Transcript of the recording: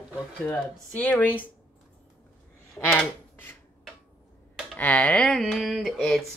Book 2 of the series. And it's